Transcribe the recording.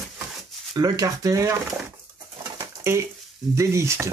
Le carter et des disques.